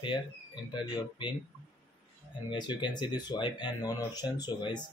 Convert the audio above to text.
Here enter your pin, and guys, you can see the swipe and none option. So guys,